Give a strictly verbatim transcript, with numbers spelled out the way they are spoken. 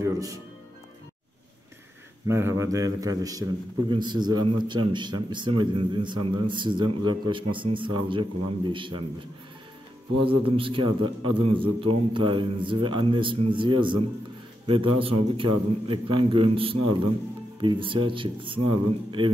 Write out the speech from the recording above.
Diyoruz. Merhaba değerli kardeşlerim. Bugün sizlere anlatacağım işlem istemediğiniz insanların sizden uzaklaşmasını sağlayacak olan bir işlemdir. Bu hazırladığımız kağıda adınızı, doğum tarihinizi ve anne isminizi yazın ve daha sonra bu kağıdın ekran görüntüsünü alın, bilgisayar çıktısını alın,